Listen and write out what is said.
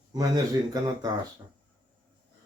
У мене жінка Наташа.